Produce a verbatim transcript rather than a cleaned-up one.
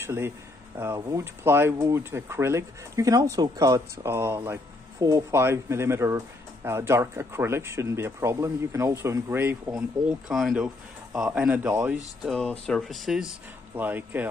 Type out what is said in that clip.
Uh, wood, plywood, acrylic. You can also cut uh, like four or five millimeter uh, dark acrylic, shouldn't be a problem. You can also engrave on all kind of uh, anodized uh, surfaces like uh,